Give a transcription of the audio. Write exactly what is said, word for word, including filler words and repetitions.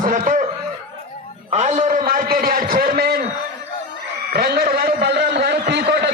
Aluru market yard chairman రంగడు గారు, బలరాం గారు, పీకోట.